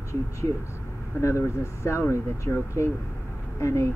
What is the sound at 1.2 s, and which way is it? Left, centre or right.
Speech, left.